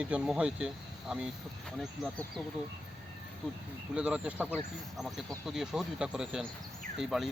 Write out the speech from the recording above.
জন্ম হয়েছে। আমি অনেকগুলো তথ্যগত তুলে ধরার চেষ্টা করেছি, আমাকে তথ্য দিয়ে সহযোগিতা করেছেন এই বাড়ির।